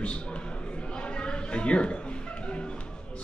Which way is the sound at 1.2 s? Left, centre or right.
Left.